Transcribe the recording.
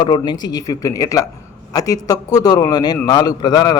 Road నుంచి E15 ఇట్లా అతి తక్కువ దూరంలోనే 4 ప్రధాన.